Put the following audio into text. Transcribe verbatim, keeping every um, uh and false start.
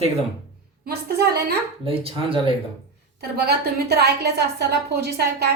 एकदम. मस्त झालंय ना? लई छान झालं एकदम. तर बघा, तुम्ही तर ऐकलंच असाल फौजी साहेब काय.